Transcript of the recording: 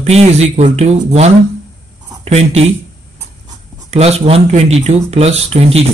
P is equal to 120 plus 122 plus 22.